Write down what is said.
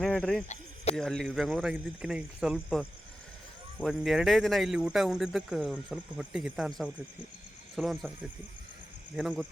ಹೇಳ್ರಿ, ಅಲ್ಲಿ ಬೆಂಗಳೂರಾಗ ಇದ್ದಿದ್ದಕಿನ ಈಗ ಸ್ವಲ್ಪ ಒಂದೆರಡೇ ದಿನ ಇಲ್ಲಿ ಊಟ ಉಂಡಿದ್ದಕ್ಕೆ ಒಂದು ಸ್ವಲ್ಪ ಹೊಟ್ಟೆಗೆ ಹಿತ ಅನ್ಸಾಕತೈತಿ, ಚಲೋ ಅನ್ಸಾಕತೈತಿ. ಏನೋ ಗೊತ್ತಿಲ್ಲ.